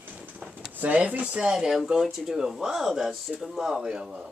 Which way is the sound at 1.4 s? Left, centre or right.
Centre.